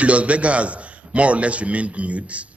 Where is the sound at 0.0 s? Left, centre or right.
Right.